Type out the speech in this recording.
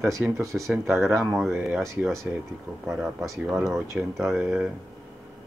160 gramos de ácido acético para apaciguar los 80 de.